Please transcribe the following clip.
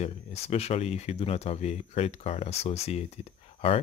Especially if you do not have a credit card associated.